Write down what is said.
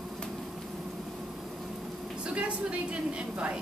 So guess who they didn't invite?